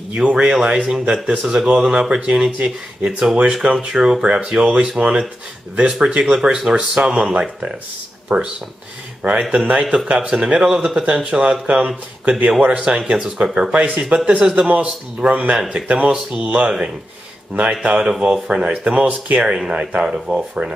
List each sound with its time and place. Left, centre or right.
0.1 s speech: centre
12.5 s speech: right
14.7 s speech: right
19.0 s speech: right
19.4 s speech: centre